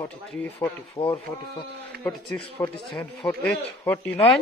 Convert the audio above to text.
43, 44, 45, 46, 47, 48, 49.